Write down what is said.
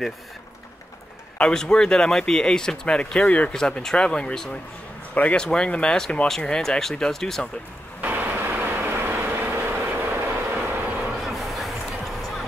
I was worried that I might be an asymptomatic carrier because I've been traveling recently, but I guess wearing the mask and washing your hands actually does do something.